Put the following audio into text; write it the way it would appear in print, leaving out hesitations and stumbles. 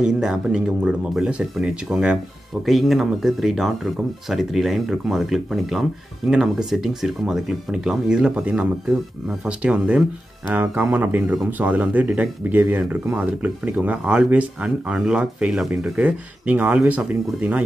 இந்த ஆப்பை நீங்கள் உங்களோட மொபைலில் செட் பண்ணி வச்சுக்கோங்க. ஓகே, இங்கே நமக்கு 3 டாட் இருக்கும், சாரி 3 லைன் இருக்கும், அதை கிளிக் பண்ணிக்கலாம். இங்கே நமக்கு செட்டிங்ஸ் இருக்கும், அதை கிளிக் பண்ணிக்கலாம். இதில் பார்த்தீங்கன்னா நமக்கு ஃபஸ்ட்டே வந்து காமன் அப்படின்னு இருக்கும். ஸோ அதில் வந்து டிடெக்ட் பிஹேவியர் இருக்கும், அதில் கிளிக் பண்ணிக்கோங்க. Always and unlock fail அப்படின்னு இருக்குது. நீங்கள் ஆல்வேஸ் அப்படின்னு கொடுத்தீங்கன்னா